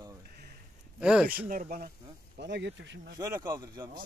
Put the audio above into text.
Evet. Getir şunları bana. Bana getir şunları. Şöyle kaldıracağım.